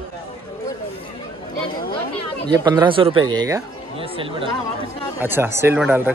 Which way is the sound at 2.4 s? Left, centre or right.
Centre.